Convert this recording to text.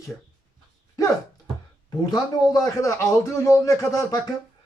Değil mi? Buradan ne oldu arkadaşlar? Aldığı yol ne kadar? Bakın.